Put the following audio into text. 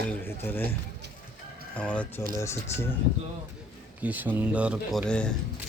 এর ভিতরে আমরা চলে এসেছি। কি সুন্দর করে।